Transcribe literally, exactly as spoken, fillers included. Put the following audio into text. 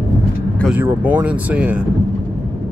Because you were born in sin.